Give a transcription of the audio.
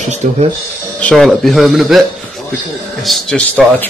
She's still here. Charlotte will be home in a bit. It's just started.